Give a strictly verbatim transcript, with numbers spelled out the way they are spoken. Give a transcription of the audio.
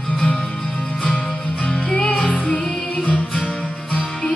Kiss me.